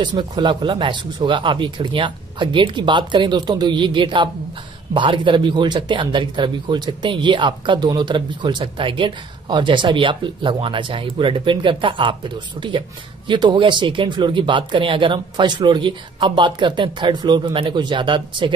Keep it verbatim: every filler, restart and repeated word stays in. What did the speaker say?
इसमें खुला खुला महसूस होगा। आप ये खिड़कियां, गेट की बात करें दोस्तों तो ये गेट आप बाहर की तरफ भी खोल सकते हैं, अंदर की तरफ भी खोल सकते हैं, ये आपका दोनों तरफ भी खोल सकता है गेट, और जैसा भी आप लगवाना चाहें ये पूरा डिपेंड करता है आप पे दोस्तों, ठीक है। ये तो हो गया सेकंड फ्लोर की बात करें अगर हम फर्स्ट फ्लोर की। अब बात करते हैं थर्ड फ्लोर पे। मैंने कुछ ज्यादा सेकंड।